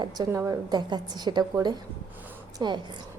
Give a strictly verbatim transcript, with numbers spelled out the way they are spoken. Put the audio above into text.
তার জন্য আবার দেখাচ্ছি সেটা করে। হ্যাঁ।